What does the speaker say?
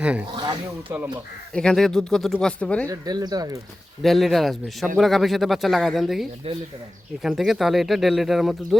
গাভী উঁচা লম্বা। এখান থেকে দুধ কতটুকু আসতে পারে? এটা 1.5 লিটার আসবে। 1.5 লিটার আসবে। সবগুলো গাভীর সাথে বাচ্চা লাগাই দেন দেখি। 1.5 লিটার আসবে। এখান থেকে তাহলে এটা 1.5 লিটারের মতো দুধ।